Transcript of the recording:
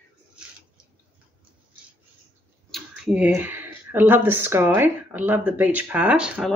Yeah, I love the sky. I love the beach part. I